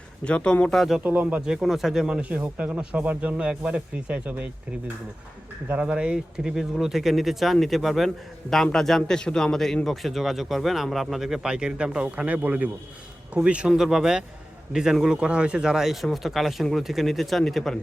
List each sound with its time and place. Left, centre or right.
0.3 s speech: centre
0.8 s speech: centre
1.0 s speech: right
1.5 s speech: centre
5.8 s speech: centre